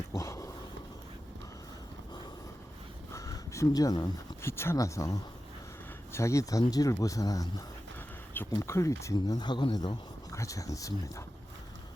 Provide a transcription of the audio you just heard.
있고, 심지어는 귀찮아서 자기 단지를 벗어난 조금 퀄리티 있는 학원에도 가지 않습니다.